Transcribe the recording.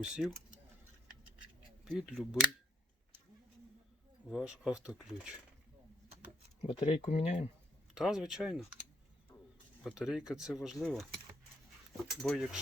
Усів під любий ваш автоключ. Батарейку міняємо. Та, звичайно. Батарейка — це важливо. Бо якщо